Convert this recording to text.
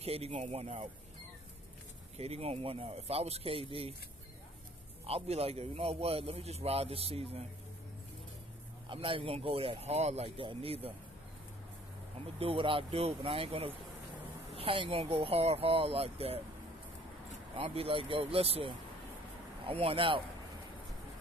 KD gonna want out. KD gonna want out. If I was KD, I'll be like, you know what? Let me just ride this season. I'm not even gonna go that hard like that neither. I'm gonna do what I do, but I ain't gonna go hard, hard like that. I'll be like, yo, listen, I want out.